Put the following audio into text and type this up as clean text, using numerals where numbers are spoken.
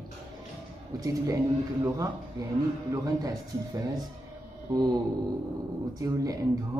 وتتولي عندهم ديك اللغة، يعني لغة نتاع استفزاز، وتيولي عندهم.